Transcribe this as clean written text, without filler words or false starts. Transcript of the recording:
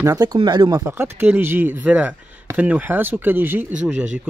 نعطيكم معلومة فقط، كاين يجي ذراع في النحاس وكاين يجي زجاجي.